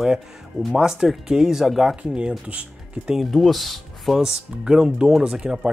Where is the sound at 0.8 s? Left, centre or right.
Centre.